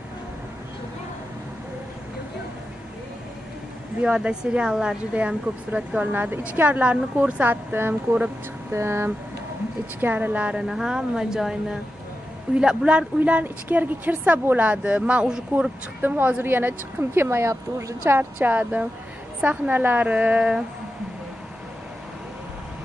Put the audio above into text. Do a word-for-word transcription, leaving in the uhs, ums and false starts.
Bu yoqda seriallar juda ham ko'p suratga olinadi. Ichkarilarini ko'rsatdim, ko'rib chiqdim. Ichkarilarini, hamma joyini. Uylar, bular uylarni ichkariga kirsa bo'ladi. Men уже ko'rib chiqdim, hozir yana chiqqim kelmayapti, уже charchadim. Sahnalari.